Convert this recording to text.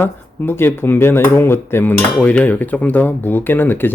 무게 분배나 이런 것 때문에 오히려 여기 조금 더 무겁게는 느껴집니다.